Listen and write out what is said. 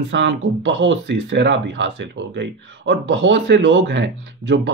इंसान को बहुत सी सैराबी हासिल हो गई। और बहुत से लोग हैं जो।